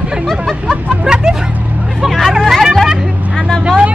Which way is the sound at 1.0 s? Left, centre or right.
Centre.